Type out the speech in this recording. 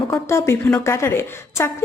কর্মকর্তা, বিভিন্ন ক্যাডারে চাকরি।